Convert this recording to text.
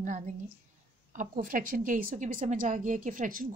बना देंगे। आपको फ्रैक्शन के हिस्सों की भी समझ आ गई है कि फ्रैक्शन।